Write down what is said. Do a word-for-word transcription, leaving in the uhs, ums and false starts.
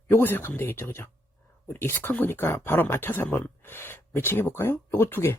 요거 생각하면 되겠죠. 그죠? 우리 익숙한 거니까 바로 맞춰서 한번 매칭해 볼까요? 요거 두 개.